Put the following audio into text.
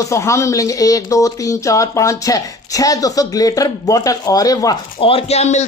दोस्तों हमें मिलेंगे 1 2 3 4 5 6 6 दोस्तों ग्लिटर बॉटल। और वाह, और क्या मिलता।